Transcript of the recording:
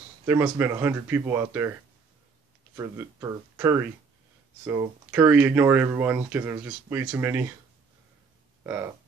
There must have been 100 people out there for Curry. So Curry ignored everyone because there was just way too many.